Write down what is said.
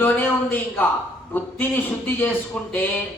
ఉంది. ఇంకా బుద్ధిని శుద్ధి చేసుకుంటే.